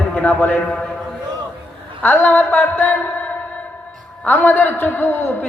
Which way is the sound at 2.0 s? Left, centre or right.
Left.